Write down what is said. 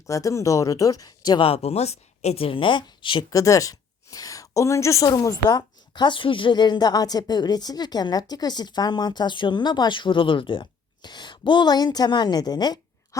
Tıkladım, doğrudur. Cevabımız Edirne şıkkıdır. 10. sorumuzda kas hücrelerinde ATP üretilirken laktik asit fermentasyonuna başvurulur diyor. Bu olayın temel nedeni